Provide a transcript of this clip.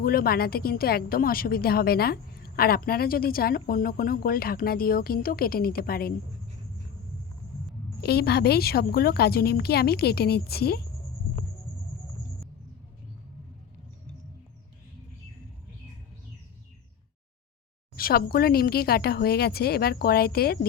গুলো বানাতে কিন্তু একদম অসুবিধা হবে না। আর আপনারা যদি চান অন্য কোনো গোল ঢাকনা দিয়েও কিন্তু কেটে নিতে পারেন। এইভাবেই সবগুলো কাজু নিমকি আমি কেটে নিচ্ছি। সবগুলো নিমকি কাটা হয়ে গেছে। এবার কড়াইতে।